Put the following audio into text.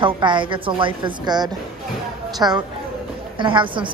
Tote bag. It's a Life is Good tote. And I have some